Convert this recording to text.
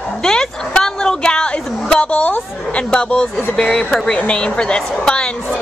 This fun little gal is Bubbles, and Bubbles is a very appropriate name for this fun,